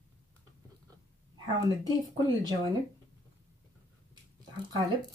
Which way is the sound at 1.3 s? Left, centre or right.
Centre.